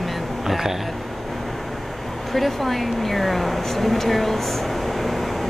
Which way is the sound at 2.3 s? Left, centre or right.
Centre.